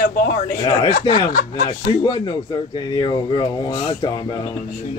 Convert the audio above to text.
No barn either. No, it's down. Now, she wasn't no 13-year-old girl, the one I was talking about.